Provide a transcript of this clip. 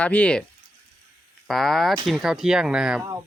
ครับพี่ ป้ากินข้าวเที่ยงนะครับ